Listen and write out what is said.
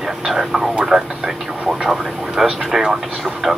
The entire crew would like to thank you for traveling with us today on this Lufthansa.